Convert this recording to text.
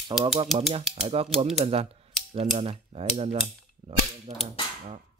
Sau đó các bác bấm nhá. Đấy, các bác bấm dần dần, dần dần này. Đấy, dần dần. Đó, dần dần. Đó.